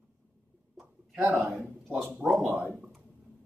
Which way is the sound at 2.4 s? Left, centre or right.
Right.